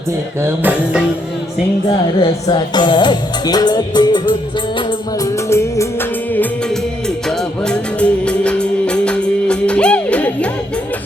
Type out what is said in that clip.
ಬೇಕ ಮಳ್ಳಿ ಸಿಂಗಾರ ಸಾಕ ಕೇಳತಿ ಹುಚ್ಚ ಮಳ್ಳಿ ಬಾವಳ್ಳಿ.